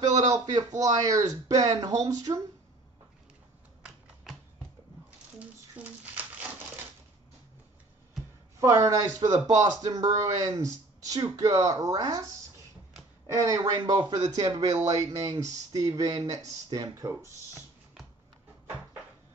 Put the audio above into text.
Philadelphia Flyers, Ben Holmstrom. Fire and Ice for the Boston Bruins, Tuukka Rask. And a rainbow for the Tampa Bay Lightning, Steven Stamkos.